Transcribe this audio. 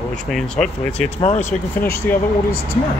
Which means hopefully it's here tomorrow so we can finish the other orders tomorrow.